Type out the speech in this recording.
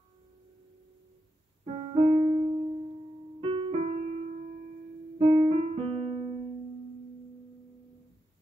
(no speech)